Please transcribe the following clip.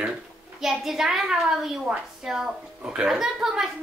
Yeah, design it however you want. So okay. I'm gonna put my